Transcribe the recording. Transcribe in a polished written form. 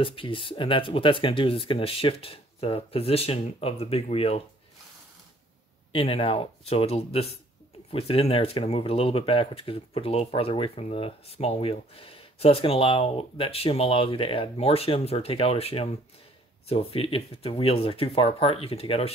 This piece, and that's what that's going to do is it's going to shift the position of the big wheel in and out. So with it in there, it's going to move it a little bit back, which is going to put it a little farther away from the small wheel. So that's going to allow, that shim allows you to add more shims or take out a shim. So if the wheels are too far apart, you can take out a